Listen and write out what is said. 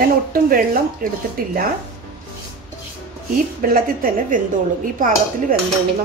ഞാൻ ഒട്ടും വെള്ളം എടുത്തിട്ടില്ല. ഈ വെള്ളത്തിൽ തന്നെ വെന്തോളും, ഈ പാകത്തിൽ വെന്തോളും.